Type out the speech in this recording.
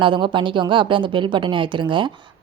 பண்ணாதவங்க பண்ணிக்கோங்க. அப்படியே அந்த பெல் பட்டனை அழுத்திருங்க.